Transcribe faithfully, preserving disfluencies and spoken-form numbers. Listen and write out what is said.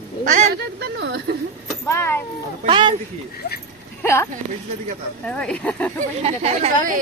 पायल. Bye. पायल. पैसे.